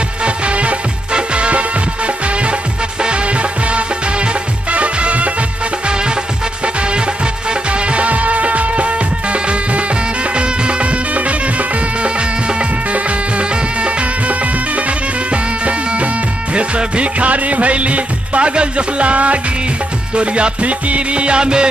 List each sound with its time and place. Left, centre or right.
0.2 s music: right
4.7 s music: right
7.9 s music: right
12.5 s music: right
16.5 s music: right